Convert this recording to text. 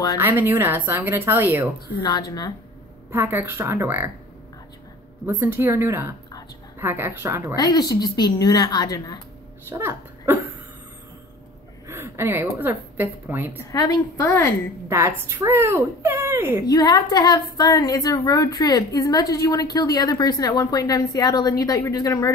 I'm a Nuna, so I'm going to tell you. She's an Ajumma. Pack extra underwear. Ajumma. Listen to your Nuna. Ajumma. Pack extra underwear. I think this should just be Nuna Ajumma. Shut up. Anyway, what was our fifth point? Having fun. That's true. Yay! You have to have fun. It's a road trip. As much as you want to kill the other person at one point in time in Seattle, then you thought you were just going to murder